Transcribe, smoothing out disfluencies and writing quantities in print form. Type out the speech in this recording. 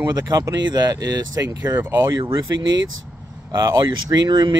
With a company that is taking care of all your roofing needs, all your screen room